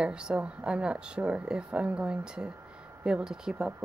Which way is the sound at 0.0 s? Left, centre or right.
Centre.